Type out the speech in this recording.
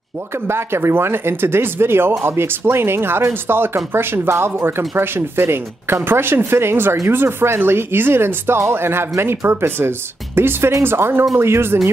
Welcome back everyone. In today's video, I'll be explaining how to install a compression valve or compression fitting. Compression fittings are user-friendly, easy to install, and have many purposes. These fittings aren't normally used in